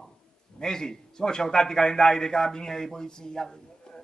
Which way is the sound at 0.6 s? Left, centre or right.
Centre.